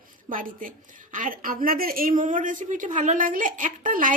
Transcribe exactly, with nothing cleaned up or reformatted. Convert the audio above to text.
বাড়িতে। আর আপনাদের এই মোমোর রেসিপিটি ভালো লাগলে একটা লাইক।